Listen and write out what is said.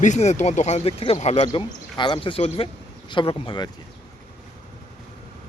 Business তোমার দোকানের দিক থেকে ভালো, একদম আরামসে চলবে সব রকমভাবে আর কি।